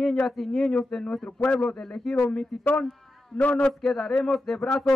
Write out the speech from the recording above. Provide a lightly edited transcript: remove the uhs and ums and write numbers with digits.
Niñas y niños de nuestro pueblo del ejido Mitzitón, no nos quedaremos de brazos.